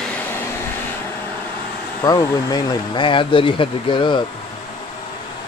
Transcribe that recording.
Probably mainly mad that he had to get up.